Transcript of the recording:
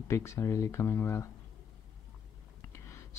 Pics are really coming well.